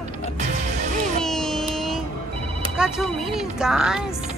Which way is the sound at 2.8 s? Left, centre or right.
Centre.